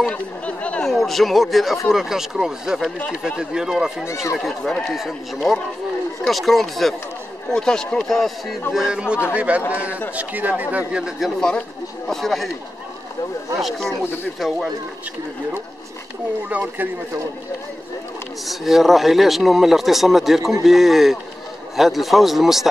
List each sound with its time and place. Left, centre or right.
0.1 s speech: centre
0.8 s a man's voice: centre
4.0 s speech: left
4.9 s speech: centre
8.7 s a man's voice: centre
13.6 s speech: centre
16.4 s speech: right
18.4 s speech: centre